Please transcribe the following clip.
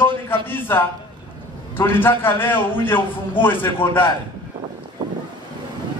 Kabisa tulitaka leo uje ufungue sekondari.